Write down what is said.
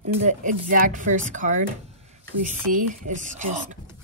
And the exact first card we see is just